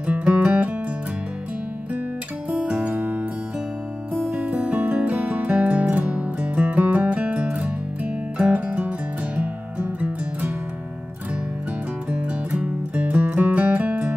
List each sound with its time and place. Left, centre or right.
0.0 s music: right
2.5 s guitar: right
3.0 s music: right
4.3 s music: right
12.1 s music: right